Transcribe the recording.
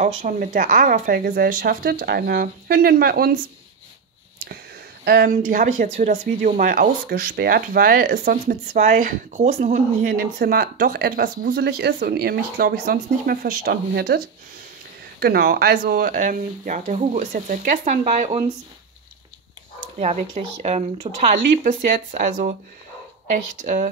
Auch schon mit der Ara vergesellschaftet, einer Hündin bei uns. Die habe ich jetzt für das Video mal ausgesperrt, weil es sonst mit zwei großen Hunden hier in dem Zimmer doch etwas wuselig ist und ihr mich, glaube ich, sonst nicht mehr verstanden hättet. Genau, also ja, der Hugo ist jetzt seit gestern bei uns. Ja, wirklich total lieb bis jetzt, also echt.